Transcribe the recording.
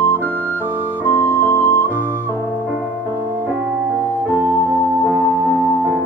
(no speech)